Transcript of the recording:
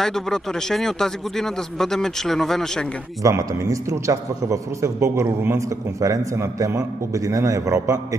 Най-доброто решение от тази година да бъдем членове на Шенген. Двамата министри участваха в Русе в българо-румънска конференция на тема „Обединена Европа.